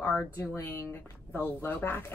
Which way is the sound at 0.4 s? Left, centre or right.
Left.